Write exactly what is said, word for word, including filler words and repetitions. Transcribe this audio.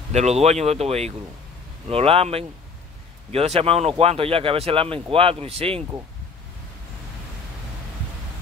De los dueños de estos vehículos. Lo lamen. Yo decía más unos cuantos ya que a veces lamen cuatro y cinco.